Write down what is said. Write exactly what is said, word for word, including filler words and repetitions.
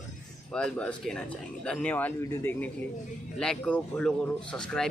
बस बस कहना चाहेंगे। धन्यवाद वीडियो देखने के लिए। लाइक करो, फॉलो करो, सब्सक्राइब।